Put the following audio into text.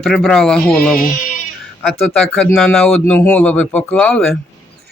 Прибрала голову. А то так одна на одну голови поклали.